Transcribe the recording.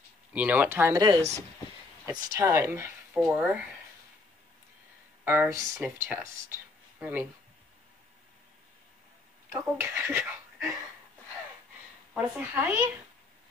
You know what time it is. It's time for our sniff test. Let me go, go, go, go. Want to say hi?